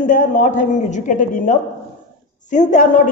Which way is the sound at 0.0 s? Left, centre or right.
Left.